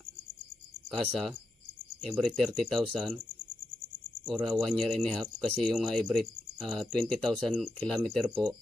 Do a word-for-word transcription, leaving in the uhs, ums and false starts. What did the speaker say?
kasa every thirty thousand or uh, one year and a half, kasi yung uh, every uh, twenty thousand kilometer po.